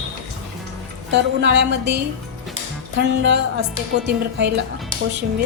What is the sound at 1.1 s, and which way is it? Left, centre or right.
Speech, right.